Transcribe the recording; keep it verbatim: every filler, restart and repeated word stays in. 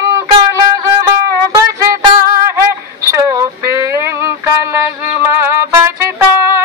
का नगमा बजता है, शोपिन का नगमा बजता।